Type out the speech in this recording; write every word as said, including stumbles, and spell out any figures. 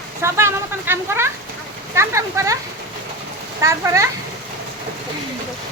সবাই আমার মতন কাম করো, কাম টাম করে তারপরে।